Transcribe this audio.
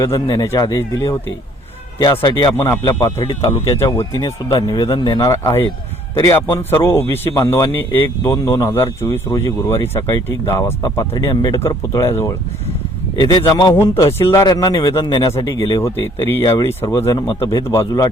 निवेदन देण्याचे आदेश दिले होते. त्यासाठी आपण आपल्या पाथर्डी तालुक्याच्या वतीने सुद्धा निवेदन देणार आहेत. तरी आपण सर्व ओबीसी बांधवांनी 1/2/2024 रोजी गुरुवारी सकाळी ठीक 10 वाजता पाथर्डी आंबेडकर पुतळ्याजवळ येथे जमा होऊन तहसीलदार यांना निवेदन देण्यासाठी गेले होते. तरी यावेळी सर्वजण मतभेद बाजूला.